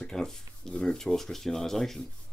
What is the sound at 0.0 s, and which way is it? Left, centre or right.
Speech, centre.